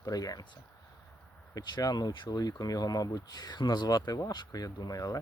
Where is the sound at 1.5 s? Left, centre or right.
Left.